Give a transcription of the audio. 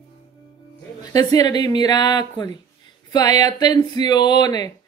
La sera dei miracoli. Fai attenzione.